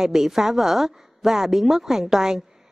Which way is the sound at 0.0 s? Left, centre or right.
Centre.